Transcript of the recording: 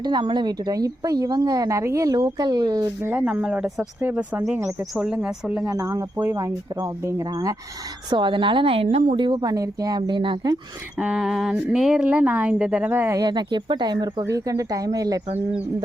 நம்மளும் விட்டுட்டோம். இப்போ இவங்க நிறைய லோக்கலில் நம்மளோட சப்ஸ்கிரைபர்ஸ் வந்து எங்களுக்கு சொல்லுங்கள் சொல்லுங்கள், நாங்கள் போய் வாங்கிக்கிறோம் அப்படிங்கிறாங்க. ஸோ அதனால் நான் என்ன முடிவு பண்ணியிருக்கேன் அப்படின்னாக்க, நேரில் நான் இந்த தடவை எனக்கு எப்போ டைம் இருக்கோ, வீக்கெண்டு டைமே இல்லை. இப்போ இந்த